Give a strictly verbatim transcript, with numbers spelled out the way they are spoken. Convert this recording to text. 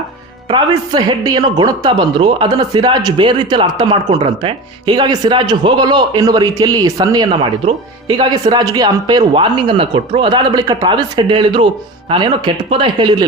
Travis head ಏನೋ ಗೊಣಗ್ತಾ ಬಂದ್ರು, ಅದನ್ನ ಸಿರಾಜ್ ಬೇರೆ ರೀತಿಯಲ್ಲಿ ಅರ್ಥ ಮಾಡ್ಕೊಂಡ್ರಂತೆ. ಹೀಗಾಗಿ ಸಿರಾಜ್ ಹೋಗಲೋ ಎನ್ನುವ ರೀತಿಯಲ್ಲಿ ಸನ್ನೆಯನ್ನ ಮಾಡಿದ್ರು. ಹೀಗಾಗಿ ಸಿರಾಜ್ಗೆ ಅಂಪೈರ್ ವಾರ್ನಿಂಗ್ ಅನ್ನ ಕೊಟ್ಟರು. ಅದಾದ ಬಳಿಕ ಟ್ರಾವಿಸ್ ಹೆಡ್ ಹೇಳಿದ್ರು, ನಾನೇನೋ ಕೆಟ್ಟ ಪದ ಹೇಳಿರ್ಲಿಲ್ಲ.